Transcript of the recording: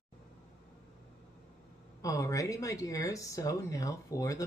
Alrighty, my dears, so now for the